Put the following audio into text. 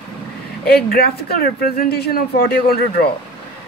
A graphical representation of what you're going to draw.